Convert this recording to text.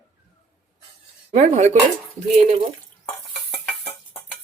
এবার ভালো করে ধুয়ে নেব।